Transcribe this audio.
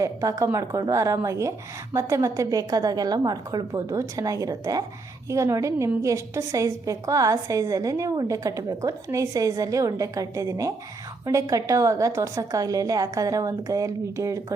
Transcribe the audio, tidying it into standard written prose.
ಪಾಕ ಮಾಡಿಕೊಂಡು ಆರಾಮಾಗಿ ಮತ್ತೆ ಮತ್ತೆ ಬೇಕಾದಾಗೆಲ್ಲ ಮಾಡ್ಕೊಳ್ಬೋದು, ಚೆನ್ನಾಗಿರುತ್ತೆ. ಈಗ ನೋಡಿ, ನಿಮಗೆ ಎಷ್ಟು ಸೈಜ್ ಬೇಕೋ ಆ ಸೈಜಲ್ಲಿ ನೀವು ಉಂಡೆ ಕಟ್ಟಬೇಕು. ನಾನು ಈ ಸೈಜಲ್ಲಿ ಉಂಡೆ ಕಟ್ಟಿದ್ದೀನಿ. ಉಂಡೆ ಕಟ್ಟೋವಾಗ ತೋರ್ಸೋಕ್ಕಾಗಲಿಲ್ಲ, ಯಾಕಂದರೆ ಒಂದು ಕೈಯಲ್ಲಿ ವೀಡಿಯೋ ಹಿಡ್ಕೊಂಡು.